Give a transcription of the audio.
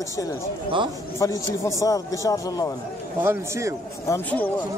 داكشي علاش. ها؟ طفى لي التليفون صار décharge الله أنا. غنمشيو. غنمشيو.